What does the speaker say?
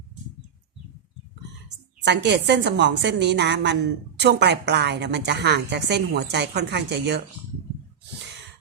สังเกตเส้นสมองเส้นนี้นะ มันช่วงปลายๆนะมันจะห่างจากเส้นหัวใจค่อนข้างจะเยอะ